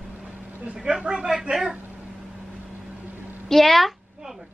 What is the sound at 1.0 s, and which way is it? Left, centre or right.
Speech, centre.